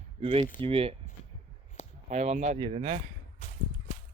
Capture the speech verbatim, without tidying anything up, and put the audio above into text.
Üveyik gibi hayvanlar yerine.